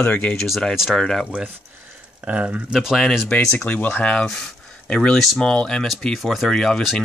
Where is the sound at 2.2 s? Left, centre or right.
Right.